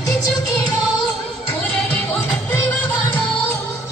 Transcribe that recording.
കേണോ. Murali.